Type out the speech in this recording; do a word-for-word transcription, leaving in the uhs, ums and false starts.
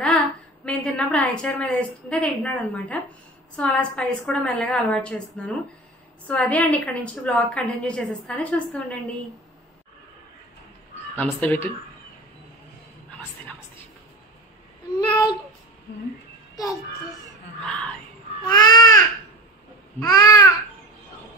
మేము తిన్నప్పుడు high chair మీద వేస్తుంటే తింటున్నాడు అనమాట. సో అలా స్పైస్ కూడా మెల్లగా అలవాటు చేస్తున్నాను. సో అదే అండి, ఇక్కడ నుంచి బ్లాగ్ కంటిన్యూ చేసేస్తాను, చూస్తూ ఉండండి. నమస్తే బేటు, నమస్తే నమస్తే.